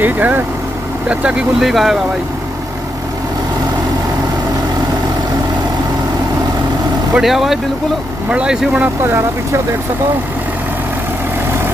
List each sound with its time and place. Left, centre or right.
0.0 s vehicle: right
1.0 s speech: centre
1.7 s speech: centre
7.2 s speech: centre
8.8 s speech: right